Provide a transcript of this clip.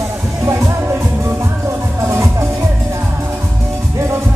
Para seguir bailando y disfrutando de esta bonita fiesta de los